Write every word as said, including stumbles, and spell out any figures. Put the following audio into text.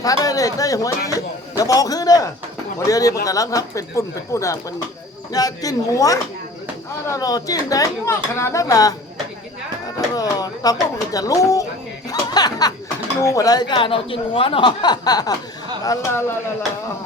ถ้าได้เลขได้หวยนี้อย่าบอกคือเด้อวันเดียวนี้เป็นกำลังครับเป็นปุ่นเป็นปุ่นอ่ะเป็นเนี่ยจิ้นหัว อ้าวเราจิ้นแดงมากขนาดนั้นนะ อ้าวตาป้อมก็จะรู้ รู้ว่าได้กล้าเนาะจิ้นหัวเนาะ อะลาลาลาลา